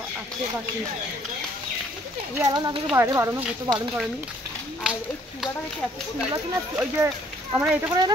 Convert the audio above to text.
আছে বা কি, অ্যালাউ না থাকে বাইরে বারণ হতো, বারণ করেনি। আর এই চূড়াটা দেখে এত সুন্দর লাগছে না, ওই যে আমরা এটা করে।